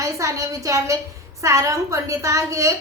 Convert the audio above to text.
ऐसाने विचारले, सारंग पंडिता, हे